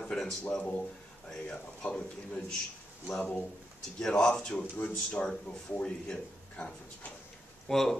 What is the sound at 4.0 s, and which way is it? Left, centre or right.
A man's voice, centre.